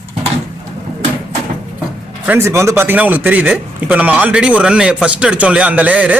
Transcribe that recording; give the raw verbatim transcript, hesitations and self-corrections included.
Friends, இப்போ வந்து பார்த்தீங்கன்னா உங்களுக்கு தெரியுது. இப்போ நம்ம ஆல்ரெடி ஒரு ரன் ஃபர்ஸ்ட் அடிச்சோம் இல்லையா, அந்த லேயர்.